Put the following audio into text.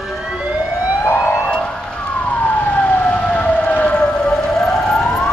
(no speech)